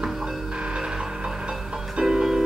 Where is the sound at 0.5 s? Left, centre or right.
Right.